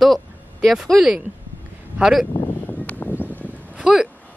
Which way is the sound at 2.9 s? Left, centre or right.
Left.